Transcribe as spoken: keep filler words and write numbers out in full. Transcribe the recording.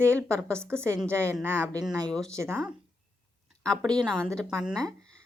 Sale பர்பஸ்க்கு செஞ்சால் என்ன அப்படின்னு நான் யோசிச்சு தான் அப்படியும் நான் வந்துட்டு பண்ணேன்.